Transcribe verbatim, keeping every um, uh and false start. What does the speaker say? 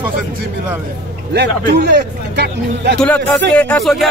soixante-dix mille ale. Tous les quatre mille. Tous les, est-ce que, est-ce que